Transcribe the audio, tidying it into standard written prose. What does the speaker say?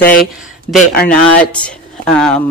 They are not.